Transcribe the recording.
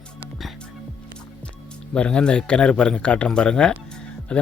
பாருங்கள், இந்த கிணறு பாருங்கள், காட்டுறேன் பாருங்கள். அதே.